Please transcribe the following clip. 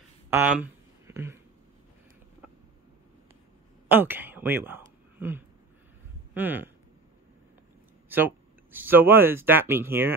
Okay, we will. So what does that mean here?